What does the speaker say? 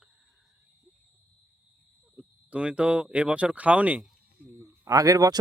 তুমি তো এবছর খাওনি, আগের বছর।